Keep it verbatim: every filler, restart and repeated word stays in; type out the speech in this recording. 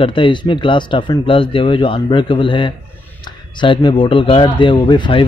करता है। इसमें ग्लास टफन ग्लास दिया हुआ है जो अनब्रेकेबल है। साइड में बोतल गार्ड दिया है, वो भी फाइव।